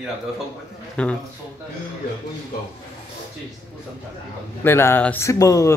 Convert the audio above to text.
Đây là shipper.